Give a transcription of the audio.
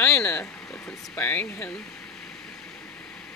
That's inspiring him.